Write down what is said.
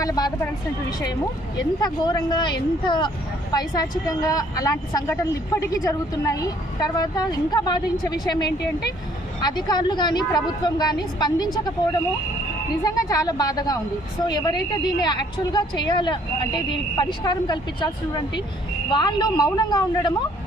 చాలా బాధపడాల్సిన విషయము. ఎంత ఘోరంగా, ఎంత పైశాచికంగా అలాంటి సంఘటనలు ఇప్పటికీ జరుగుతున్నాయి. తర్వాత ఇంకా బాధించే విషయం ఏంటి అంటే అధికారులు కానీ ప్రభుత్వం కానీ స్పందించకపోవడము నిజంగా చాలా బాధగా ఉంది. సో ఎవరైతే దీన్ని యాక్చువల్గా చేయాల అంటే దీనికి పరిష్కారం కల్పించాల్సినటువంటి వాళ్ళు మౌనంగా ఉండడము.